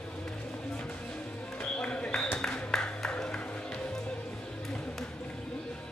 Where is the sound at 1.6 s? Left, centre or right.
Centre.